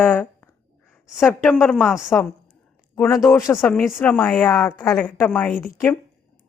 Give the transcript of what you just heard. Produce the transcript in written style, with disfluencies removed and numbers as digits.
September മാസം ഗുണദോഷ സമ്മിശ്രമായ കാലഘട്ടമായിരിക്കും.